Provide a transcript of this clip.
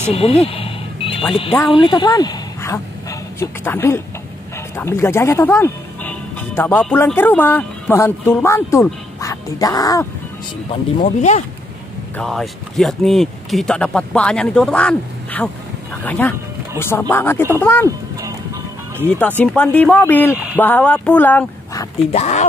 Sembunyi di balik daun nih teman-teman. Yuk kita ambil. Kita ambil gajahnya teman-teman. Kita bawa pulang ke rumah. Mantul-mantul. Wadidaw. Simpan di mobil ya. Guys, lihat nih, kita dapat banyak nih teman-teman. Wow, naganya besar banget nih teman-teman. Kita simpan di mobil, bawa pulang. Wadidaw.